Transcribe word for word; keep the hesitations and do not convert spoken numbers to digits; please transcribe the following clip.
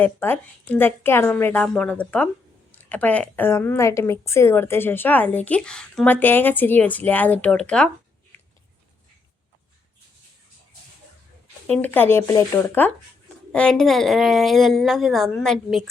Pepper, ഇതൊക്കെയാണ് നമ്മൾ ഇടാൻ പോണത് ഇപ്പം. അപ്പോൾ നന്നായിട്ട് മിക്സ് ചെയ്ത് കൊടുത്തതിന് ശേഷം അതിലേക്ക് നമ്മൾ തേങ്ങ ചിരകി വെച്ചില്ലേ, അതിട്ട് കൊടുക്കുക. എന്നിട്ട് കരിവേപ്പില ഇട്ട് കൊടുക്കുക. എന്നിട്ട് ഇതെല്ലാം നന്നായിട്ട് മിക്സ്.